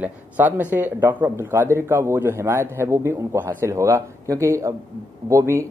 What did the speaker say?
साथ में से डॉक्टर अब्दुल कादिर का वो जो हिमायत है वो भी उनको हासिल होगा, क्योंकि वो भी।